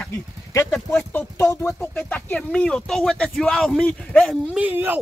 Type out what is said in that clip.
Aquí, que te he puesto todo esto que está aquí es mío, todo este ciudad es mío.